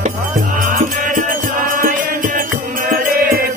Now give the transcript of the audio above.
राम रसायन तुम्हारे।